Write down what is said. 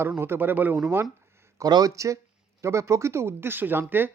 কারণ হতে পারে বলে অনুমান করা হচ্ছে। তবে প্রকৃত উদ্দেশ্য জানতে।